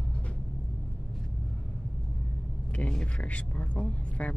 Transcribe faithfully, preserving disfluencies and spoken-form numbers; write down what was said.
Getting a fresh sparkle. Fabric.